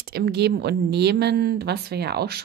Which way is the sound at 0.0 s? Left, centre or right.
Right.